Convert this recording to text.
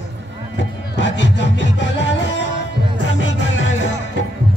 ଆଜି ଜମି ଗଲା ଲୋ, ଜମି ଗଲା ଲୋ।